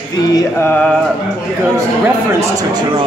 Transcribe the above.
The reference to Tehran.